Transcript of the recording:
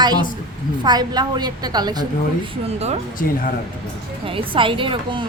5 লাহোরি একটা কালেকশন, খুব সুন্দর। চেইন হার আর কি। হ্যাঁ, এই সাইডে এরকম।